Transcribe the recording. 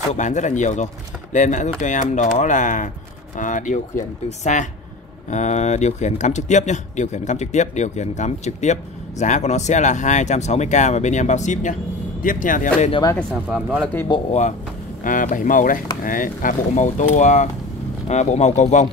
Shop bán rất là nhiều rồi. Lên mã giúp cho em đó là điều khiển từ xa, điều khiển cắm trực tiếp nhá, điều khiển cắm trực tiếp, điều khiển cắm trực tiếp. Giá của nó sẽ là 260k và bên em bao ship nhá. Tiếp theo thì em lên cho bác cái sản phẩm đó là cái bộ 7 màu đây. Đấy, bộ màu tô, bộ màu cầu vồng.